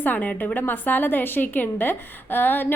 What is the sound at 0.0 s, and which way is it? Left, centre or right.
A woman's voice, left.